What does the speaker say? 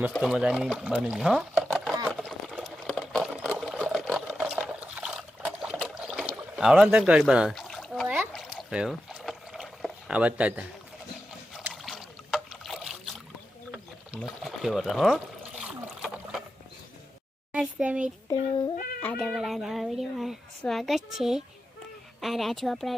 મસ્ત મજાની બની ગઈ હો. આવડે ને તને કઢી બનાવે? એવું આ બતા હતા મસ્ત ફ્લેવર હો. નમસ્તે મિત્રો, આજે આપણા નવા વિડીયોમાં સ્વાગત છે. આ રાજુ આપણા.